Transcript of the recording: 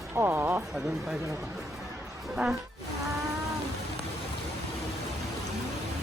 อ๋อ ไปเดินไปใช่ไหมครับ ไป